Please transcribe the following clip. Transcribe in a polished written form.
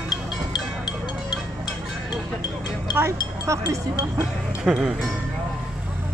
Ay, fuck me.